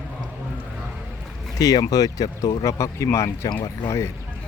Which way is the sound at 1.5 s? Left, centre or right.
Left.